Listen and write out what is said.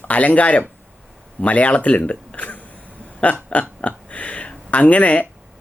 അലങ്കാരം മലയാളത്തിലുണ്ട്. അങ്ങനെ.